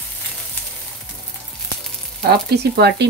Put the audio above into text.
आप किसी पार्टी